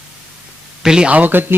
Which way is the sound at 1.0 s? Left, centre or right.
Right.